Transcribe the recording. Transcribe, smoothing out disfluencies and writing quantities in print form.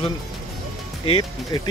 2018.